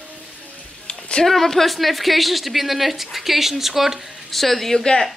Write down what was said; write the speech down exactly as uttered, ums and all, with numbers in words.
Turn on my post notifications to be in the notification squad so that you'll get